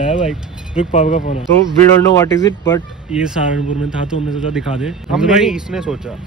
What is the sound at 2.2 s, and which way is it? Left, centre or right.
Speech, centre.